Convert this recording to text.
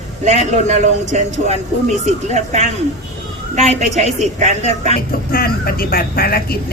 และรณรงค์เชิญชวนผู้มีสิทธิ์เลือกตั้ง ได้ไปใช้สิทธิการเลือกตั้งทุกท่านปฏิบัติภารกิจ